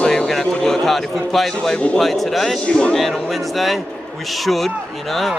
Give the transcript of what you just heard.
We're going to have to work hard. If we play the way we played today and on Wednesday, we should, you know,